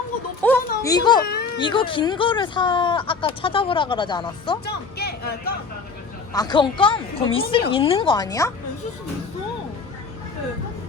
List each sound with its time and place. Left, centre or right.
0.4 s a sound: centre
1.2 s speech: left
1.5 s speech: centre
4.6 s speech: left
6.3 s speech: centre